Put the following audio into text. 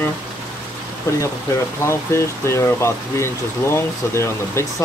Putting up a pair of clownfish. They are about 3 inches long, so they're on the big side.